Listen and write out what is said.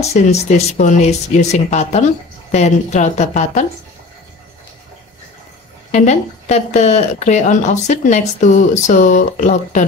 Since this phone is using pattern, then draw the pattern. And then tap the gray on off sheet next to show lockdown.